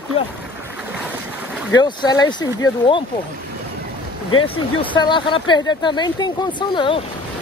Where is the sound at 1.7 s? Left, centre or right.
Centre.